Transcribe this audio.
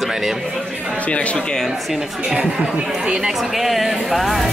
My name. See you next weekend. See you next weekend. See you next weekend. Bye.